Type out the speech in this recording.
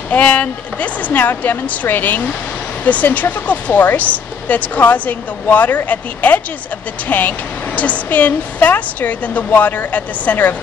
And this is now demonstrating the centrifugal force that's causing the water at the edges of the tank to spin faster than the water at the center of